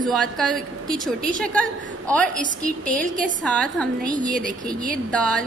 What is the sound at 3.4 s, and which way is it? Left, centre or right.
Speech, centre.